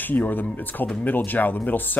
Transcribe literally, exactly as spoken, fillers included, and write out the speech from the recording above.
Or the, it's called the middle jiao, the middle.